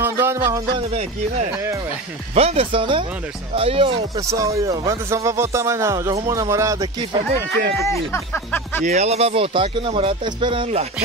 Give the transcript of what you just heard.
Rondônia, mas Rondônia vem aqui, né? É, ué. Wanderson, né? Wanderson. Aí, ó, pessoal aí, ó. Wanderson não vai voltar mais não. Já arrumou namorada aqui faz muito tempo aqui. E ela vai voltar que o namorado tá esperando lá.